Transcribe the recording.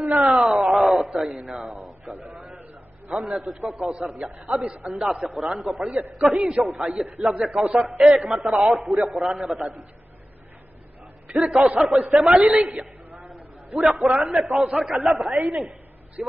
हमने तुझको कौसर दिया। अब इस अंदाज से कुरान को पढ़िए, कहीं से उठाइए लफ्ज़ कौसर एक मर्तबा और पूरे कुरान में बता दीजिए। फिर कौसर को इस्तेमाल ही नहीं किया, पूरे कुरान में कौसर का लफ्ज़ है ही नहीं।